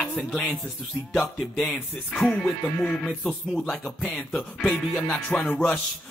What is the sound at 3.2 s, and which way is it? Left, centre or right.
Speech, centre.